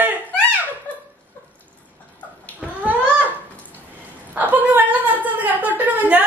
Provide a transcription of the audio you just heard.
അപ്പൊ വെള്ളം നിറച്ചത് തൊട്ടിട്ട്.